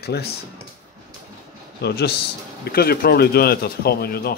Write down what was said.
Less. So just because you're probably doing it at home and you don't